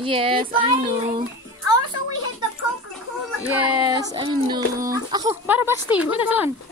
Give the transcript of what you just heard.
Yes, I know. Also, we hit the Coca-Cola. Yes, I know. Ako, para Basti. Mitä se on?